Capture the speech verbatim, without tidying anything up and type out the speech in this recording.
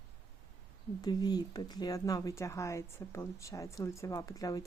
Дві петлі, одна витягається, виходить, лицева петля.